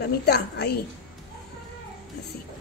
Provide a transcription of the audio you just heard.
La mitad, ahí. Así.